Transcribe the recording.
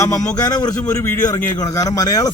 ആ മമ്മൂക്കാനെ കുറിച്ചും ഒരു വീഡിയോ ഇറങ്ങിയേക്കാണ്. കാരണം മലയാള